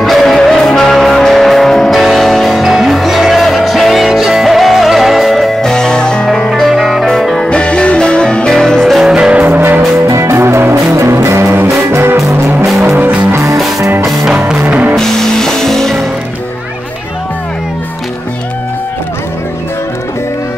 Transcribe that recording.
(no speech)